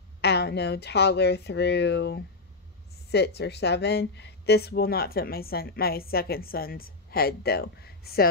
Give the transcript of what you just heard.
I don't know, toddler through 6 or 7. This will not fit my second son's head though. So.